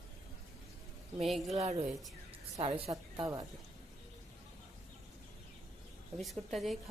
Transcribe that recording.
মেঘলা রয়েছে, 7:30 বাজে। বিস্কুটটা যেই।